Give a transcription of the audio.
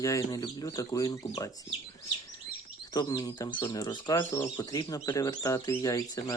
Я і не люблю таку інкубацію. Хто б мені там що не розказував, потрібно перевертати яйця на